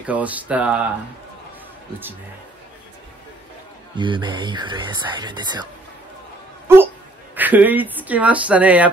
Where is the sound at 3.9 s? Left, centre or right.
Right.